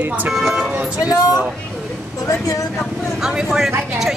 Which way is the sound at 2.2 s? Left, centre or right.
Left.